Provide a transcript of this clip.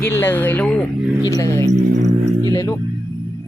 กินเลยลูก กินเลย กินเลยลูก